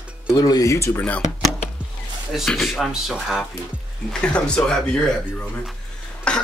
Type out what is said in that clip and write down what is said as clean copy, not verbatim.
Literally a YouTuber now. I'm so happy. I'm so happy you're happy, Roman.